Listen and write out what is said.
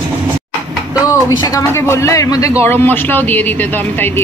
তো অভিষেক আমাকে বললো এর মধ্যে গরম মশলাও দিয়ে দিতে, তো আমি তাই দিয়ে।